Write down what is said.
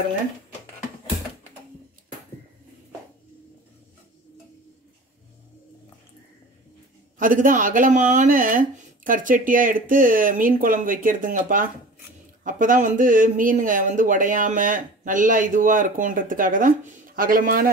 பாருங்க. அதுக்கு தான் அகலமான கற்சட்டியாக எடுத்து மீன் குழம்பு வைக்கிறதுங்கப்பா. அப்போ தான் வந்து மீனுங்க வந்து உடையாமல் நல்லா இதுவாக இருக்குன்றதுக்காக தான் அகலமான.